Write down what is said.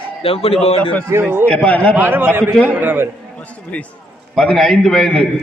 Jump பண்ணி போக வேண்டியது. எப்பா என்ன 10 to 15 வயது.